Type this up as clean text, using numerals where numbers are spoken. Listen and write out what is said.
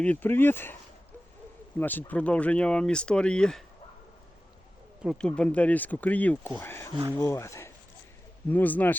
Привіт-привіт. Значить, продовження вам історії про ту бандерівську криївку. Ну, вот. Ну, значить.